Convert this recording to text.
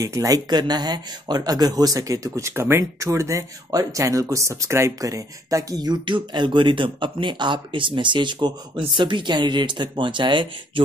एक लाइक करना है और अगर हो सके तो कुछ कमेंट छोड़ दें और चैनल को सब्सक्राइब करें ताकि यूट्यूब एल्गोरिदम अपने आप इस मैसेज को उन सभी कैंडिडेट्स तक पहुंचाए जो।